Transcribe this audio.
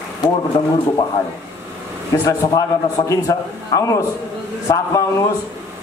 फोहोरको डङ्गुरको पहाड हो, त्यसलाई सफा गर्न सकिन्छ। आउनुहोस्, साथमा आउनुहोस्।